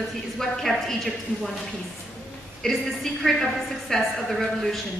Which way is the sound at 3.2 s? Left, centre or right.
Centre.